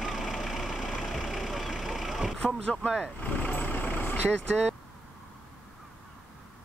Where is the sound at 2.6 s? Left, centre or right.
Centre.